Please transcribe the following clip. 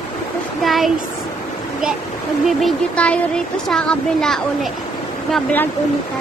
Tapos guys, magbibideo tayo rito sa kabila uli. Magba-vlog ulit tayo.